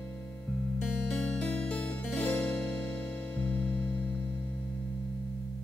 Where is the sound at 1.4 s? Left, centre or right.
Centre.